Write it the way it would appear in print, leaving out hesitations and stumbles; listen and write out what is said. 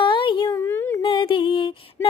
பாயும் நதியே.